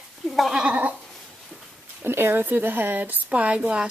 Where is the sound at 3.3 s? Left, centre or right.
Right.